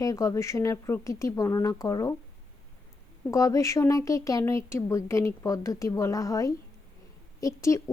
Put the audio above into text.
গবেষণার প্রকৃতি বর্ণনা করো। গবেষণাকে কেন একটি বৈজ্ঞানিক পদ্ধতি বলা হয়? একটি